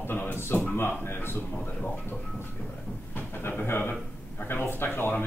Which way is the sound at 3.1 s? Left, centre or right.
Left.